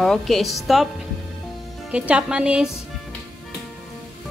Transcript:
Oke, stop. Kecap manis.